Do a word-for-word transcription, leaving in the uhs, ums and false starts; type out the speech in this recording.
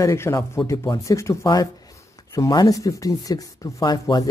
Direction of forty point six two five. So minus fifteen six two five was.